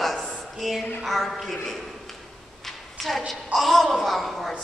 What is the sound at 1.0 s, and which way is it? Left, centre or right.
Speech, centre.